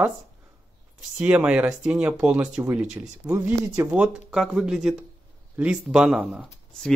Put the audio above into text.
Все мои растения полностью вылечились. Вы видите, вот как выглядит лист банана.